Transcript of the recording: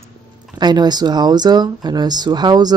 Ein neues Zuhause, ein neues Zuhause.